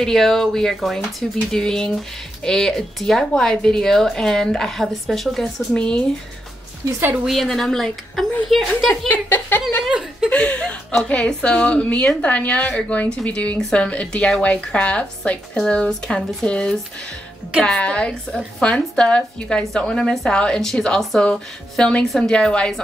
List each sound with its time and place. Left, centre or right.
0.0 s a woman's voice: centre
5.8 s a woman's voice: centre
7.2 s a woman's voice: centre
9.1 s a woman's voice: left
10.3 s a woman's voice: centre